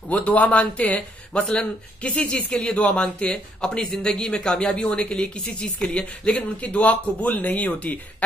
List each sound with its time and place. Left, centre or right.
0.1 s speech: left
1.4 s speech: centre; by 8.0 s left